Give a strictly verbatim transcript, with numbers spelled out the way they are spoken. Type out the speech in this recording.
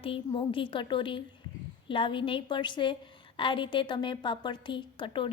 મોંઘી કટોરી લાવવી નહીં પડશે. આ રીતે તમે પાપડથી કટોરી.